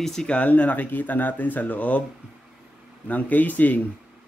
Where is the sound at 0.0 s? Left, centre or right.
Centre.